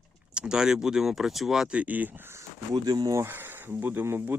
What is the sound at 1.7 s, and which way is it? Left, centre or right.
Speech, right.